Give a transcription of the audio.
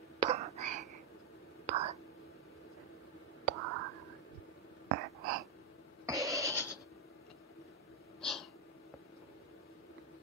ポン、ポン、ポン。